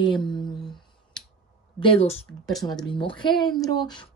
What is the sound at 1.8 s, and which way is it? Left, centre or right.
A woman's voice, left.